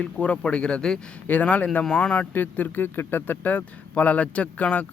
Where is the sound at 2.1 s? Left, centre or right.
Left.